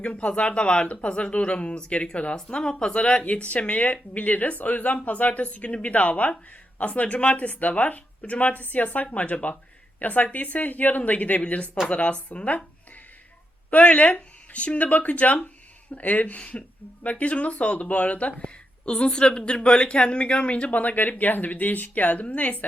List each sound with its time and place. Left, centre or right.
0.0 s a woman's voice: left
13.7 s a woman's voice: left
20.7 s a woman's voice: left